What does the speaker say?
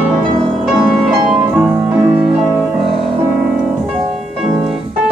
(no speech)